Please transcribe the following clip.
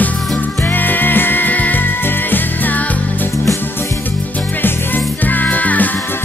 Belau, do it reggae style.